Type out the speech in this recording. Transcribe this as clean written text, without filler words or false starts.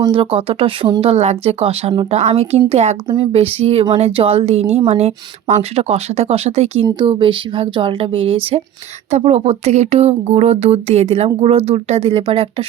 বন্ধুরা, কতটা সুন্দর লাগছে কষানোটা। আমি কিন্তু একদমই বেশি মানে জল দিইনি, মানে মাংসটা কষাতে কষাতেই কিন্তু বেশিরভাগ জলটা বেরিয়েছে। তারপর ওপর থেকে একটু গুঁড়ো দুধ দিয়ে দিলাম। গুঁড়ো দুধটা দিলে পরে একটা